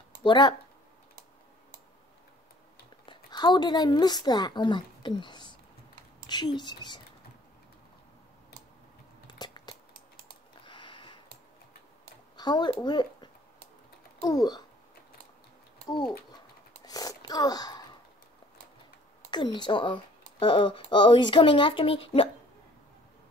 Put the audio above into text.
What up? How did I miss that? Oh my goodness. Jesus. How, where? Ooh. Ooh. Ugh. Goodness. Uh-oh. Uh-oh. Uh-oh, he's coming after me. No.